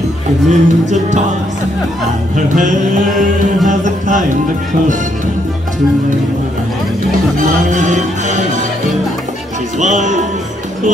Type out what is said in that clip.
Ninja tops, and her hair has a kind of curl to my She's my kind of girl. She's wise.